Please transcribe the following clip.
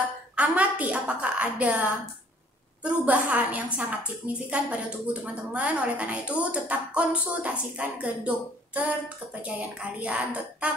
amati apakah ada perubahan yang sangat signifikan pada tubuh teman-teman. Oleh karena itu, tetap konsultasikan ke dokter kepercayaan kalian, tetap.